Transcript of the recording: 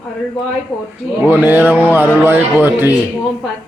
அருள்வாய் போற்றி. ஓ நேரமும் அருள்வாய் போற்றி. ஓம்.